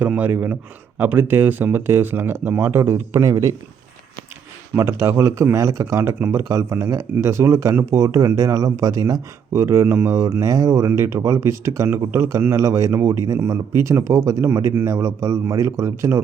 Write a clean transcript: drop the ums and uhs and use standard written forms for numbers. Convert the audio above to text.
மாதிரி வேணும் அப்படி தேவை ரொம்ப தேவை சொல்லாங்க. இந்த மாட்டோட விற்பனை விலை மற்ற தகவலுக்கு மேலே contact number call பண்ணுங்கள். இந்த சூழ்நிலை கன்று போட்டு 2 நாள்லாம் பார்த்தீங்கன்னா ஒரு நம்ம ஒரு நேரம் ஒரு 2 லிட்டர் பால் பீச்சிட்டு கன்று குட்டால் கண் நல்லா வயிறு ரொம்ப ஓட்டிக்குது. நம்ம பீச்சின போக பார்த்தீங்கன்னா மடி எவ்வளோ பால் மடியில் குறைஞ்சி.